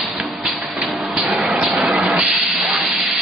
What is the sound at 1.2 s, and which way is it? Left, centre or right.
Vehicle, centre.